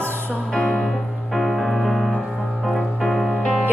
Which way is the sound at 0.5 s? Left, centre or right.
Centre.